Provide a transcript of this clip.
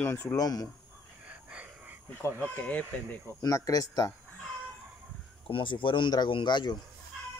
En su lomo. ¿Con lo que es, pendejo? Una cresta, como si fuera un dragón gallo.